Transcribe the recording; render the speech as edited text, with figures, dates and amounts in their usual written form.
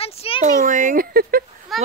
Boing.